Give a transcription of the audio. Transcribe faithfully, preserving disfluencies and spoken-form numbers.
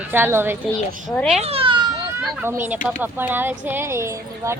ચાલો હવે જઈએ ઘરે. મમ્મી ને પપ્પા પણ આવે છે, એની વાટ.